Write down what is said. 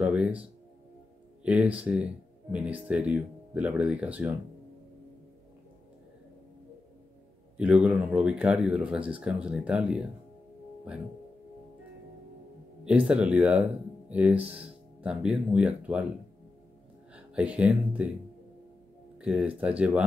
Vez ese ministerio de la predicación. Y luego lo nombró vicario de los franciscanos en Italia. Bueno, esta realidad es también muy actual. Hay gente que está llevando